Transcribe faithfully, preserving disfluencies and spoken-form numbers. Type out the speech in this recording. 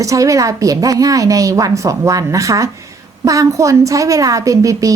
ใช้เวลาเปลี่ยนได้ง่ายในวันสองวันนะคะ บางคนใช้เวลาเป็นปี